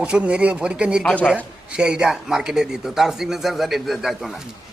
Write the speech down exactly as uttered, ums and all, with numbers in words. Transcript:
ওষুধ নিরি- পরীক্ষা নিরীক্ষা করে সেইটা মার্কেটে দিত, তার সিগনেচার ছাড়া এটা যাইতো না।